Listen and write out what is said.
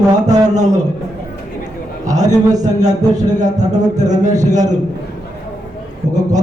వాతావరణంలో ఆర్యవైశ్య సంఘ అధ్యక్షుడిగా తటవర్తి రమేష్ గారు ఒక